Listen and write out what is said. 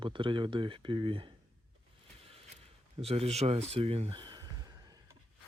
Батареях до FPV. Заряджається він.